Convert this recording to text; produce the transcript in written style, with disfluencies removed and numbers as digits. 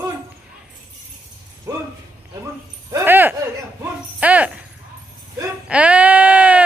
เออ เออ เออ